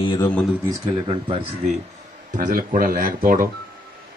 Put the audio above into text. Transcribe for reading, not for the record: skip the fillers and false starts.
ఏదో ముందుకు తీసుకెళ్లేటువంటి పరిస్థితి ప్రజలకు కూడా లేకపోవడం.